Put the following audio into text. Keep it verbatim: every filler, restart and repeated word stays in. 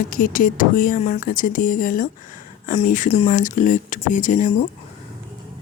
কেটে ধুয়ে আমার কাছে দিয়ে গেল। আমি শুধু মাছগুলো একটু ভেজে নেব।